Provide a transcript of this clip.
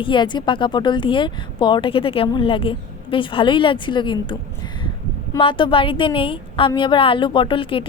দেখি আজকে পাকা পটল দিয়ে পরোটা খেতে কেমন লাগে। বেশ ভালোই লাগছিল কিন্তু। মা তো বাড়িতে নেই, আমি আবার আলু পটল কেটে।